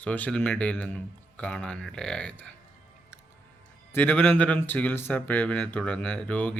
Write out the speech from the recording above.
Social മീഡിയയിൽ നിന്നും കാണാനിടയായത്. തിരുവനന്തപുരം ചികിത്സാ പിഴവിനെ തുടർന്ന് രോഗി.